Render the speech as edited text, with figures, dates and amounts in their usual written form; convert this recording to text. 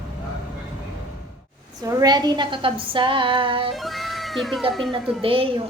So ready na, kakabsat. Pipick upin na today yung